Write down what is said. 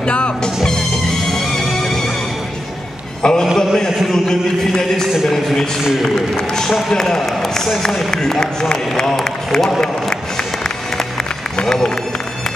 No. Alors, une bonne main à tous nos demi-finalistes, mesdames et messieurs. Championnat, 16 ans et plus, argent et or, 3 danses. Bravo.